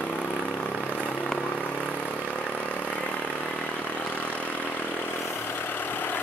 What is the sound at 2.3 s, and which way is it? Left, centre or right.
Vehicle, left.